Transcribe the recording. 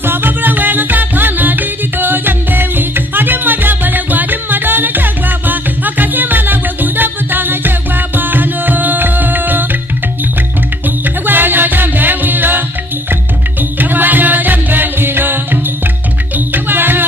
Ọbụbụrụ wee nata ka ọ na-adị dịka oje mgbe enwi. Ọ dị mma bịa gbara egwu, ọ dị mma dọ nacha egwu agba. Ọkasị ma na gwegwu dọpụta nacha egwu agba no. Egwu anyị oje mgbe enwilo. Egwu anyị oje mgbe enwilo. Egwu anyị.